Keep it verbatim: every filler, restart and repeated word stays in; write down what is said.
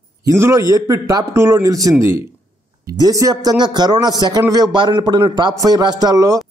ఇందులో AP top టూలో నిలిచింది. దేశవ్యాప్తంగా corona second wave బారిన పడిన టాప్ ఫైవ్ రాష్ట్రాల్లో.